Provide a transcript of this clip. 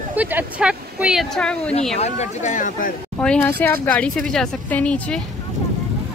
कुछ अच्छा, कोई अच्छा वो नहीं है। कर चुका है यहाँ पर। और यहाँ से आप गाड़ी से भी जा सकते हैं नीचे।